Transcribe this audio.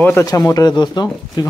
बहुत अच्छा मोटर है दोस्तों।